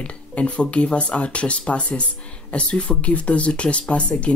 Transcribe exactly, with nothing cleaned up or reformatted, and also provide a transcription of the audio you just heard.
And forgive us our trespasses, as we forgive those who trespass against.